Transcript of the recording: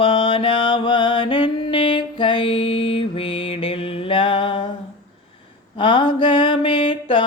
വാനവനെന്നെ കൈവിടില്ല. ആകമേ.